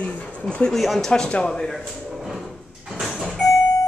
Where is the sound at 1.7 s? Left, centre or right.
Centre.